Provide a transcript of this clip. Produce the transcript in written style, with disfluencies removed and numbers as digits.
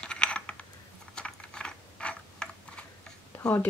Hard.